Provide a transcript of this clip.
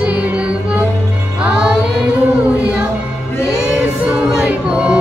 அல்லேலூயா, இயேசுவை.